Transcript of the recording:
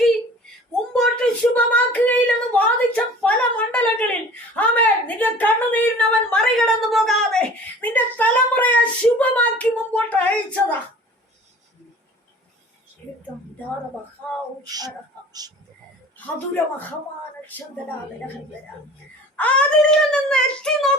മുമ്പോട്ട് ശുഭമാക്കുകയില്ലെന്ന് വാദിച്ച പല മണ്ഡലങ്ങളിൽ, ആമേൻ, നിന്റെ കണ്ണുനീരിനവൻ മറികടന്നു പോകാതെ നിന്റെ തലമുറയെ ശുഭമാക്കി മുമ്പോട്ട് അയച്ചതാ. അതിരിൽ നിന്ന് എത്തി.